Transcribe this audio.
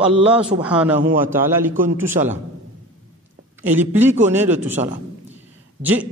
Allah subhanahu wa ta'ala, li konn tousala. E li pli kone de tousala.